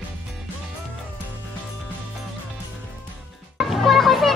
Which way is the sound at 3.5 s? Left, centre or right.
Centre.